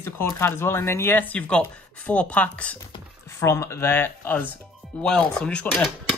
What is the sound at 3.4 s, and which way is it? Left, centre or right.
Speech, left.